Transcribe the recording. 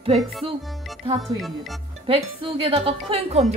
백숙 타투입니다. 백숙에다가 쿠앤크.